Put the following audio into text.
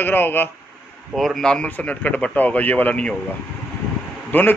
लग रहा होगा और नॉर्मल सा नेट का दुपट्टा होगा, ये वाला नहीं होगा। दोनों।